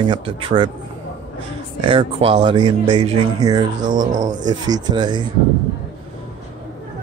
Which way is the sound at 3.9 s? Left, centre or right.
Right.